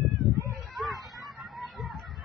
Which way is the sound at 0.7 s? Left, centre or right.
Centre.